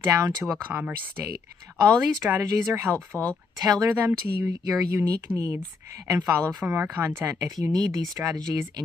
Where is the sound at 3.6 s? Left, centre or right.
Right.